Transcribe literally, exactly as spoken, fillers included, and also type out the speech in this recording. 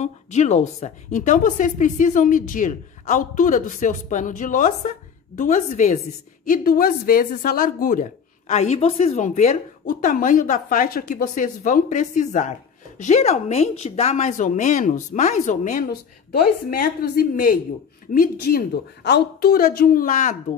De louça. Então, vocês precisam medir a altura dos seus panos de louça duas vezes e duas vezes a largura. Aí, vocês vão ver o tamanho da faixa que vocês vão precisar. Geralmente, dá mais ou menos, mais ou menos, dois metros e meio, medindo a altura de um lado.